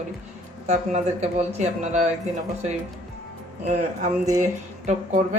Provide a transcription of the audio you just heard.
তো আপনাদেরকে বলছি, আপনারা একদিন অবশ্যই আম দিয়ে টক করবেন।